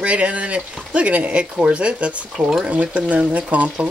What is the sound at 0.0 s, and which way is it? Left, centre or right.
Speech, right.